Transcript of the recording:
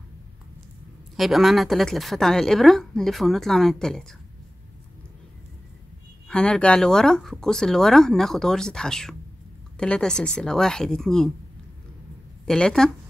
هيبقى معانا 3 لفات على الإبرة، نلف ونطلع من التلاتة. هنرجع لورا في القوس اللي ورا ناخد غرزة حشو، 3 سلسلة، 1 2 3.